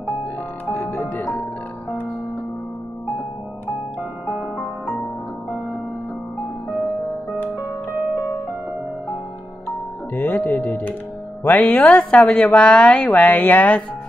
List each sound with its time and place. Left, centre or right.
0.7 s music: left
4.4 s music: centre
10.1 s music: left
11.4 s a woman's voice: left